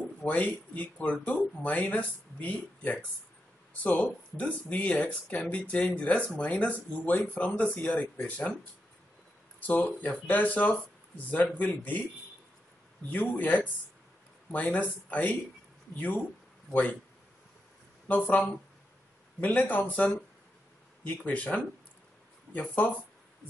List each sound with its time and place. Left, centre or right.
0.2 s speech: centre
9.6 s speech: left
13.1 s speech: left
18.0 s speech: left
19.4 s speech: left